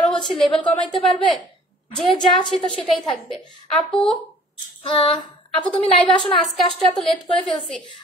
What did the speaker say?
হচ্ছে লেভেল কমাইতে পারবে? যে যা আছে তো সেটাই থাকবে। আপু আপু তুমি লাইভে আসো না, আজকে আসতে এত লেট করে ফেলছি।